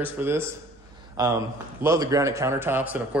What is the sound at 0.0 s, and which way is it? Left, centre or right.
Speech, centre.